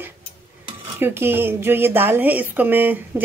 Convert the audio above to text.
क्योंकि जो ये दाल है इसको मैं